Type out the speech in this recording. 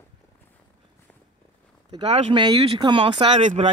The garbage man usually come on Saturdays, but I